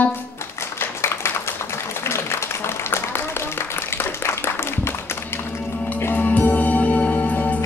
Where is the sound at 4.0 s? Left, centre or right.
Left.